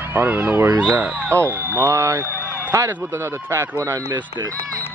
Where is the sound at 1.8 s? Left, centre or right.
Right.